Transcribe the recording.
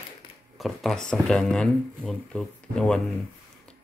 kertas cadangan untuk one.